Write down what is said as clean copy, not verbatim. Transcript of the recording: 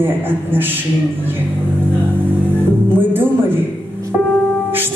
Отношения. Мы думали, что